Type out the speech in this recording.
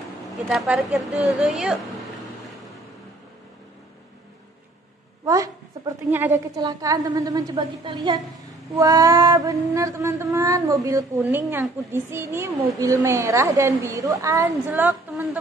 Kita parkir dulu yuk. Wah, sepertinya ada kecelakaan teman-teman. Coba kita lihat. Wah, benar teman-teman. Mobil kuning nyangkut di sini, mobil merah dan biru anjlok teman-teman.